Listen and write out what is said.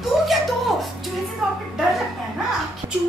तो क्या तो चूहे से तो आपको डर लगता है ना?